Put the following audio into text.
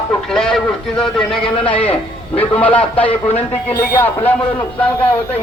कुठल्याही गोष्टीचं देणं घेणं नाही. मी तुम्हाला आता एक विनंती केली की आपल्यामुळे नुकसान काय होतं.